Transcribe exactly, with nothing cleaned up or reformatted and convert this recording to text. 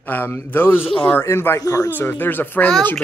Um, those are invite cards. So if there's a friend that you've been